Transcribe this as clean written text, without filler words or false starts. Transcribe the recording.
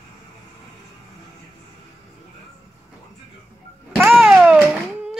Oh,